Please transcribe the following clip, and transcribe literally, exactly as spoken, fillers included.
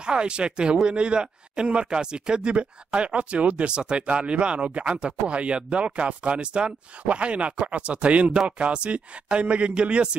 Waxa ay sheegtay haweenayda in markaasi kadib ay codsi u dirsatay Daalibaan oo gacanta ku haya dalka Afghanistan, waxayna ka codsatay in dalkaasi ay magangelyo.